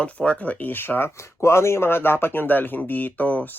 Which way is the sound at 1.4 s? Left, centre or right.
Left.